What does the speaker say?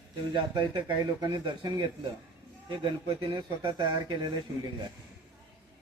ते म्हणजे आता इथं काही लोकांनी दर्शन घेतलं, हे गणपतीने स्वतः तयार केलेलं शिवलिंग आहे.